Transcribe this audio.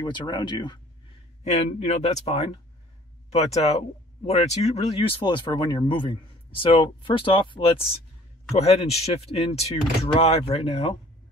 What's around you. And you know, that's fine. But what it's really useful is for when you're moving. So first off, let's go ahead and shift into drive right now.